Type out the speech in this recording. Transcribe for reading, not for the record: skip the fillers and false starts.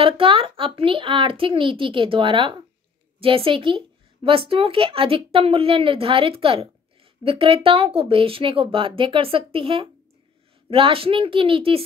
सरकार अपनी आर्थिक नीति के द्वारा, जैसे कि वस्तुओं के अधिकतम मूल्य निर्धारित कर विक्रेताओं को बेचने को बाध्य कर सकती है, राशनिंग की नीति।